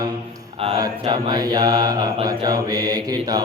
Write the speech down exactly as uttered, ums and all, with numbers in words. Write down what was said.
อัจฉมยาอปจเวคิต